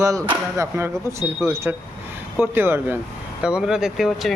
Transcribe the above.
আপনারা কিন্তু সেলফে স্টার্ট করতে পারবেন। তা বন্ধুরা দেখতে পাচ্ছেন।